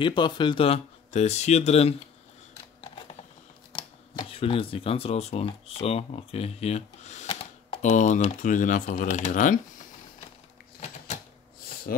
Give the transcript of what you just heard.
HEPA-Filter, der ist hier drin. Ich will ihn jetzt nicht ganz rausholen. So, okay, hier. Und dann tun wir den einfach wieder hier rein. So.